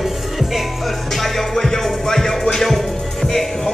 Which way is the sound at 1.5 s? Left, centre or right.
Centre.